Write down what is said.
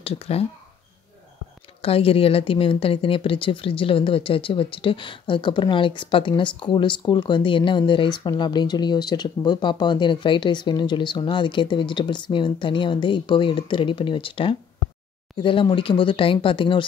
இருக்கிறேன். காய்கறி எல்லாத்தையுமே வந்து தனித்தனியாக பிரித்து ஃப்ரிட்ஜில் வந்து வச்சாச்சு. வச்சுட்டு அதுக்கப்புறம் நாளைக்கு பார்த்திங்கன்னா ஸ்கூலுக்கு வந்து என்ன வந்து ரைஸ் பண்ணலாம் அப்படின்னு சொல்லி யோசிச்சுட்டு இருக்கும்போது பாப்பா வந்து எனக்கு ஃப்ரைட் ரைஸ் வேணும்னு சொல்லி சொன்னால் அதுக்கேற்ற வெஜிடபிள்ஸுமே வந்து தனியாக வந்து இப்போவே எடுத்து ரெடி பண்ணி வச்சுட்டேன். இதெல்லாம் முடிக்கும்போது டைம் பார்த்திங்கன்னா ஒரு